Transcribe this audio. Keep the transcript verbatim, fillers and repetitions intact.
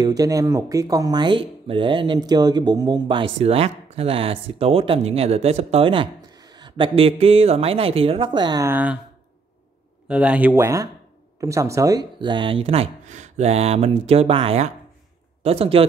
Cho anh em một cái con máy mà để anh em chơi cái bộ môn bài xì lát hay là xì tố trong những ngày lễ Tết sắp tới này. Đặc biệt cái loại máy này thì nó rất là là, là hiệu quả trong sòng sới là như thế này, là mình chơi bài á, tới sân chơi.